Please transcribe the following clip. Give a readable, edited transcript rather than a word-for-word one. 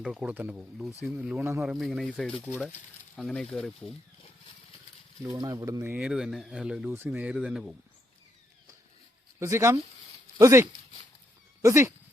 കൂടെ തന്നെ പോകും. ലൂസി ലൂണ എന്ന് പറയുമ്പോൾ ഇങ്ങനെ ഈ സൈഡിൽ കൂടെ അങ്ങനെ കയറി പോകും. ലൂണ ഇവിടെ നേര് തന്നെ, അല്ല, ലൂസി നേര് തന്നെ പോകും. Lucy, come. Lucy, Lucy.